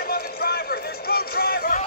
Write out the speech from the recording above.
About the driver. There's no driver.